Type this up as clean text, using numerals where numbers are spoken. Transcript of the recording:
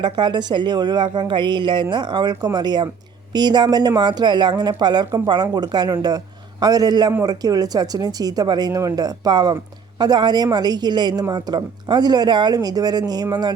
കടക്കാരുടെ ശല്യം ഒഴിവാക്കാൻ കഴിയില്ല എന്ന് അവൾക്കും അറിയാം. പീതാംബരന് മാത്രമല്ല, അങ്ങനെ പലർക്കും പണം കൊടുക്കാനുണ്ട്. അവരെല്ലാം മുറയ്ക്ക് വിളിച്ച് അച്ഛനെ ചീത്ത പറയുന്നുമുണ്ട്. പാവം, അത് ആരെയും അറിയിക്കില്ല എന്ന് മാത്രം. അതിലൊരാളും ഇതുവരെ നിയമ